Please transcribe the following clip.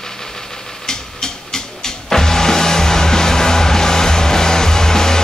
(no speech)